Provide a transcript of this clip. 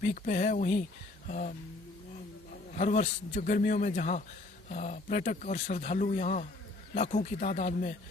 Peak पे है, वहीं हर वर्ष जो गर्मियों में जहां पर्यटक और श्रद्धालु यहाँ लाखों की तादाद में।